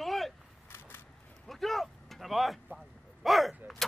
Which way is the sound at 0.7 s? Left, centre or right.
Left.